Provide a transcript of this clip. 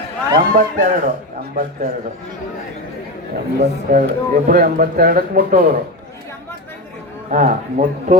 82, 82, 82. ಇಬ್ರು 82ಕ್ಕೆ ಮುಟ್ಟೋರು. ಹಾಂ, ಮುಟ್ಟು.